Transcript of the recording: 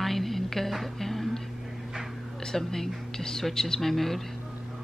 And good, and something just switches my mood.